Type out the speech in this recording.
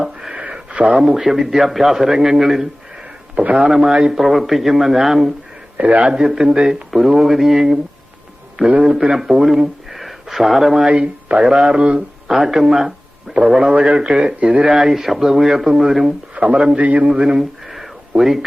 സാമൂഹ്യ വിദ്യാഭ്യാസ രംഗങ്ങളിൽ പ്രധാനമായി പ്രവർത്തിക്കുന്ന ഞാൻ രാജ്യത്തിന്റെ പുരോഗതിയെയും നിലനിൽപ്പിനെ പോലും സാരമായി തകരാറിൽ ആക്കുന്ന പ്രവണതകൾക്ക് എതിരായി ശബ്ദമുയർത്തുന്നതിനും സമരം ചെയ്യുന്നതിനും.